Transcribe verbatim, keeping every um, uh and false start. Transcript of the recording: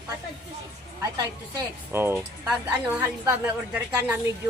Ay, five to six. Oo. Pag ano, halimbawa may order ka na medyo.